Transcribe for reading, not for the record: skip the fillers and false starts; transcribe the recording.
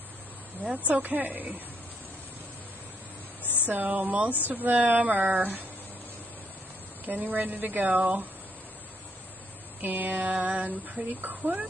That's okay. So most of them are getting ready to go, and pretty quick.